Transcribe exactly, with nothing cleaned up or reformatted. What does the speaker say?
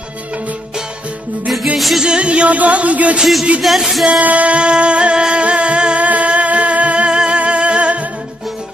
Bir gün şu dünyadan göçüp gidersen.